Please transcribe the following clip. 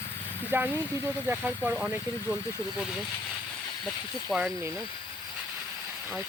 জানি ভিডিওটা দেখার পর অনেকেরই জ্বলতে শুরু করবে, বাট কিছু করার নেই না। আর।